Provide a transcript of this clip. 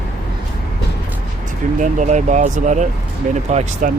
Tipimden dolayı bazıları beni Pakistanlı.